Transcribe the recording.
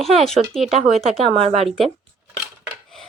হ্যাঁ, সত্যি এটা হয়ে থাকে আমার বাড়িতে।